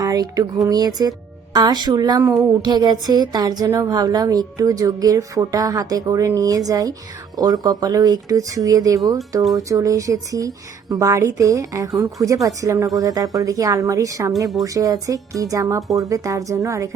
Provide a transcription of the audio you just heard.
আর একটু ঘুমিয়েছে। আর শুনলাম ও উঠে গেছে, তার জন্য ভাবলাম একটু যজ্ঞের ফোঁটা হাতে করে নিয়ে যাই, ওর কপালেও একটু ছুঁয়ে দেব। তো চলে এসেছি বাড়িতে, এখন খুঁজে পাচ্ছিলাম না কোথায়, তারপরে দেখি আলমারির সামনে বসে আছে, কি জামা পরবে তার জন্য। আর এখানে।